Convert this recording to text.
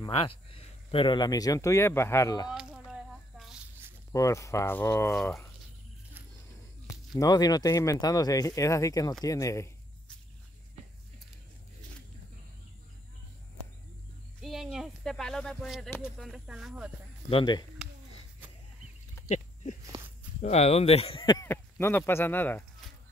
Más. Pero la misión tuya es bajarla. No, solo es hasta. Por favor. No, si no estés inventando, si es así que no tiene. Y en este palo me puedes decir dónde están las otras. ¿Dónde? ¿A dónde? No, no pasa nada.